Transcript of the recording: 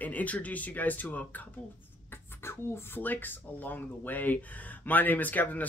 And introduce you guys to a couple cool flicks along the way. My name is Captain.